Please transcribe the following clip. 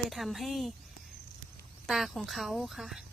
เลยทำให้ ตาของเขาค่ะ